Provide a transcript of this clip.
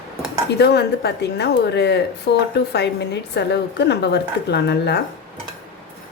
இதுவும் வந்து பார்த்திங்கன்னா ஒரு 4 to 5 minutes அளவுக்கு நம்ம வறுத்துக்கலாம் நல்லா.